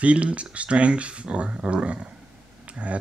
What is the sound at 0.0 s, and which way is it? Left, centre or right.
Speech, right.